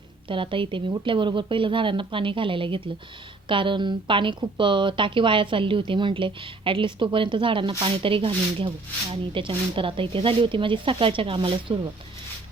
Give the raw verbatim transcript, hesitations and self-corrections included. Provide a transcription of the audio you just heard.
तर आता इथे मी उठल्याबरोबर पहिलं झाडांना पाणी घालायला घेतलं, कारण पाणी खूप टाकी वाया चालली होती. म्हटले ॲटलिस्ट तोपर्यंत झाडांना पाणी तरी घालून घ्यावं. आणि त्याच्यानंतर आता इथे झाली होती माझी सकाळच्या कामाला सुरुवात.